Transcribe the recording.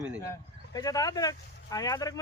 त्याच्यात अद्रक आणि अद्रक.